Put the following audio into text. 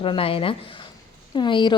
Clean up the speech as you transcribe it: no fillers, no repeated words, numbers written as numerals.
నాయన. ఈరోజు.